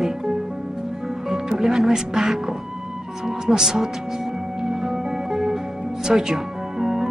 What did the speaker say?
El problema no es Paco, somos nosotros. Soy yo.